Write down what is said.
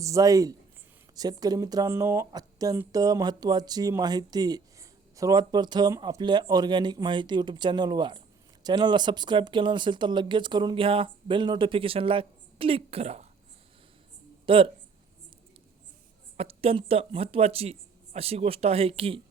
जाईल. शेतकरी मित्रांनो, अत्यंत महत्त्वाची माहिती सर्वात प्रथम आपल्या ऑर्गॅनिक माहिती यूट्यूब चॅनलवर. चॅनलला सबस्क्राईब केलं नसेल तर लगेच करून घ्या, बेल नोटिफिकेशनला क्लिक करा. तर अत्यंत महत्त्वाची अशी गोष्ट आहे की.